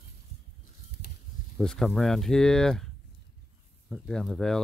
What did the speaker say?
Let's come round here, look down the valley.